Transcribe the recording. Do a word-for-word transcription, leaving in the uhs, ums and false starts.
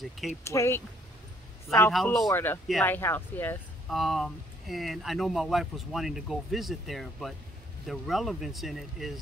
It Cape what? Cape South Lighthouse? Florida Yeah. Lighthouse, yes. Um, and I know my wife was wanting to go visit there, but the relevance in it is.